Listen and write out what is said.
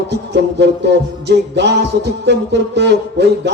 অতিক্রম করত, যে গাছ অতিক্রম করত, ওই।